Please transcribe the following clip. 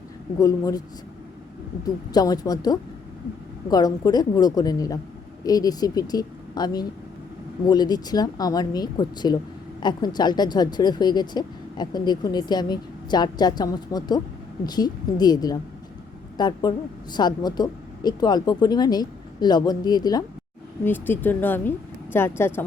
গোলমরিচ 2 চামচ মতো গরম করে গুঁড়ো করে নিলাম। এই রেসিপিটি আমি বলে দিচ্ছিলাম, আমার মেয়ে করছিল। এখন চালটা ঝরঝরে হয়ে গেছে। এখন দেখুন, এতে আমি 4 চা চামচ মতো ঘি দিয়ে দিলাম। তারপর স্বাদ মতো একটু অল্প পরিমাণেই লবণ দিয়ে দিলাম। মিষ্টির জন্য আমি 4 চা চামচ।